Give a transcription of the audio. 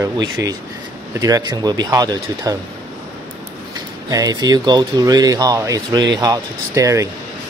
Which is the direction will be harder to turn. And if you go to really hard, it's really hard to steering.